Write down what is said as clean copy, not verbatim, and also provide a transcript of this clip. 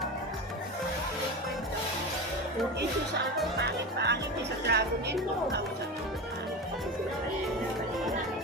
Ito sa ako, pangit-pangit sa Dragon ito.